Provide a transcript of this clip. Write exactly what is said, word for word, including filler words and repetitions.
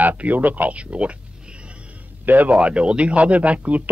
Kvæfjord og Kasfjord. Det var det, og de hadde vært ute.